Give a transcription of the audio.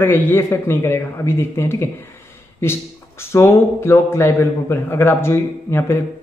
ये इफेक्ट नहीं करेगा, अभी देखते हैं, ठीक है। इस show clock live wallpaper, अगर आप जो यहाँ पे।